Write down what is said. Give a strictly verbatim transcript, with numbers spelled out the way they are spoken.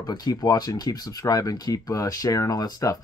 But keep watching, keep subscribing, keep uh, sharing, all that stuff.